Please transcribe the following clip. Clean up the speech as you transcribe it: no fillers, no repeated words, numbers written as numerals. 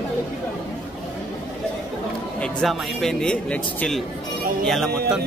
Exam అయిపోయింది, let's chill. ఇలా మొత్తం.